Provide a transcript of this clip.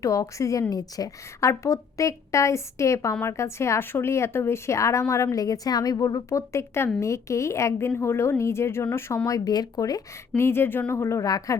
একটু অক্সিজেন নিচ্ছে। আর প্রত্যেকটা স্টেপ আমার কাছে আসলেই এত বেশি আরাম আরাম লেগেছে। আমি বলবো প্রত্যেকটা মেয়েকেই একদিন হলেও নিজের জন্য সময় বের করে নিজের জন্য হলেও রাখার।